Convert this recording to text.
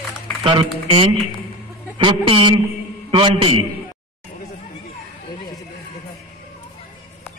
Service change 15-20.